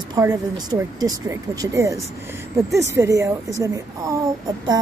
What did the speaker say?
Part of an historic district, which it is. But this video is going to be all about